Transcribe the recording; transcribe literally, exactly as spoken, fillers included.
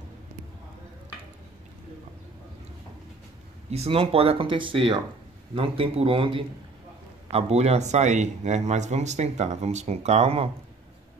Isso não pode acontecer, ó. Não tem por onde a bolha sair, né? Mas vamos tentar, vamos com calma.